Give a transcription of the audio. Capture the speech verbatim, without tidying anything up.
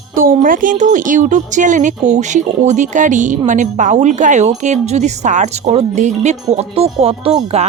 তোমরা কিন্তু ইউটিউব চ্যানেলে কৌশিক অধিকারী মানে বাউল গায়কের যদি সার্চ করো, দেখবে কত কত গান।